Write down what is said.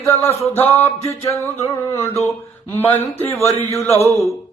దళ సుధాబ్ధి చంద్రుడు మంత్రివర్యులౌ.